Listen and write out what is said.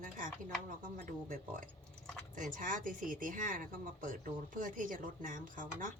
นะคะ พี่น้องเราก็มาดูบ่อยๆตื่นเช้าตี 4ตี 5แล้วก็มาเปิดดูเพื่อที่จะรดน้ำเขาเนาะ